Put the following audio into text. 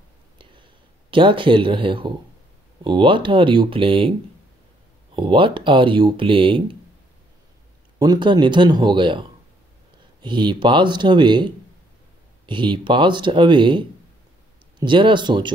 क्या खेल रहे हो? What are you playing? What are you playing? उनका निधन हो गया। He passed away. He passed away. जरा सोचो।